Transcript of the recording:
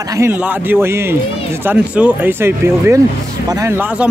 Ahin lah diu ahi. Chan chu eiseipeh uvin. Pan ahin lah jom.